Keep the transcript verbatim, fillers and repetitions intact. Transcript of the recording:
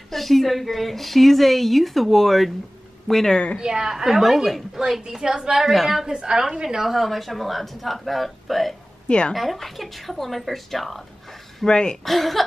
She, That's so great. She's a youth award winner. Yeah, I don't want to give like details about it right No. now because I don't even know how much I'm allowed to talk about, but Yeah. I don't want to get in trouble in my first job. Right.